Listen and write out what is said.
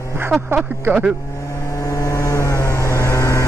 Geil.